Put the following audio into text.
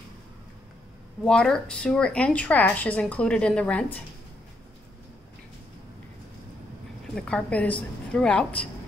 Water, sewer, and trash is included in the rent. The carpet is throughout.